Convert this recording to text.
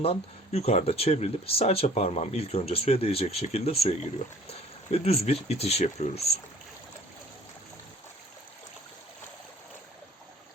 Yukarıda çevrilip serçe parmağım ilk önce suya değecek şekilde suya giriyor. Ve düz bir itiş yapıyoruz.